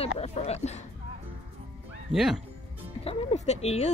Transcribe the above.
Zebra for it. Yeah. I can't remember if the ears.